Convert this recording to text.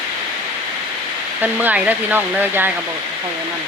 เพิ่นเมื่อยเด้อพี่น้องเด้อยายก็บอกค่อยอันนั้น